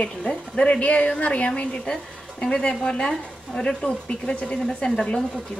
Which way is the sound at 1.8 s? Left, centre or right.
Centre.